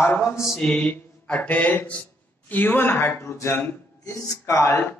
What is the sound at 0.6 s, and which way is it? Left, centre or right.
Mantra, centre.